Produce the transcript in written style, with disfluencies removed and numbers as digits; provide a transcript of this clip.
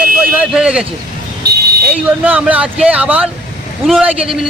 ওইভাবে ফেলে গেছে। এই জন্য আমরা আজকে আবার পুনরায় গেটে।